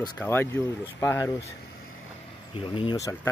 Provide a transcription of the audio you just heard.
Los caballos, los pájaros y los niños saltando.